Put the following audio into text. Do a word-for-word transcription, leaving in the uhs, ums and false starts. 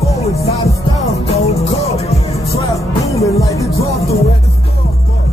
Inside the styrofoam cup. Trap booming like the drive-through at the Starbucks.